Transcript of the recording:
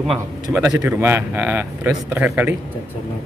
Rumah. Jumat masih di rumah. Terus terakhir kali? Chat sama.